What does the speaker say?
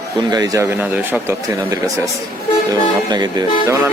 কোন গাড়ি যাবে না যাবে সব তথ্য এনাদের কাছে আছে এবং আপনাকে দেবে। যেমন আমি।